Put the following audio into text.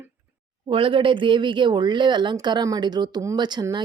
ಒಳಗಡೆ ದೇವಿಗೆ ಒಳ್ಳೆ ಅಲಂಕಾರ ಮಾಡಿದರು, ತುಂಬ ಚೆನ್ನಾಗಿ.